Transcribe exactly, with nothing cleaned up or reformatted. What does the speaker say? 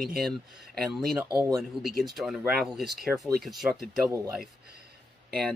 Him and Lena Olin, who begins to unravel his carefully constructed double life. And